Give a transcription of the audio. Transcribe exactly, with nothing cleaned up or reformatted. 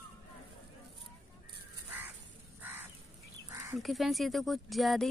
क्योंकि फ्रेंड्स ये तो कुछ ज़्यादा।